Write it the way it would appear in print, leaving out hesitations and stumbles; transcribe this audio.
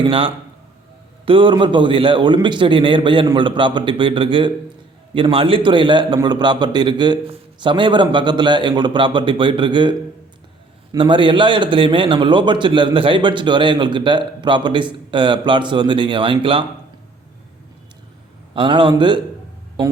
பார்த்தீங்கன்னா திருவெறும்பூர் பகுதியில் Olympic stadium நியர்பையாக நம்மளோட ப்ராப்பர்ட்டி போயிட்டுருக்கு. இங்கே நம்ம அல்லித்துறையில் நம்மளோட ப்ராப்பர்ட்டி இருக்குது. சமயபுரம் பக்கத்தில் எங்களோட ப்ராப்பர்ட்டி போயிட்டுருக்கு. இந்த மாதிரி எல்லா இடத்துலையுமே நம்ம லோ பட்ஜெட்லேருந்து ஹை பட்ஜெட் வரை எங்கள்கிட்ட ப்ராப்பர்ட்டிஸ், பிளாட்ஸ் வந்து நீங்கள் வாங்கிக்கலாம். அதனால் வந்து.